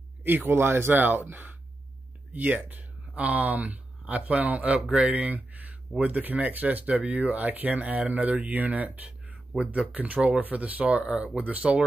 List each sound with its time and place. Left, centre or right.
0.2 s speech: right